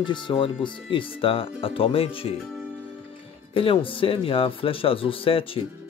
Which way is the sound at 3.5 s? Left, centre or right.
Left.